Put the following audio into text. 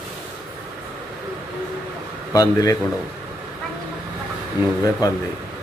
పంది లేకుండా నువ్వే పంది.